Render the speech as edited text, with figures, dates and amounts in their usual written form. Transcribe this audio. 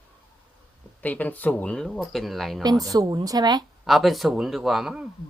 ตีเป็นศูนย์หรือว่าเป็นอะไรเนาะ เป็นศูนย์ใช่ไหม เอาเป็นศูนย์ดีกว่ามั้ง